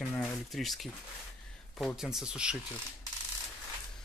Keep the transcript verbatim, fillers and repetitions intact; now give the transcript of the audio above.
На электрический полотенцесушитель.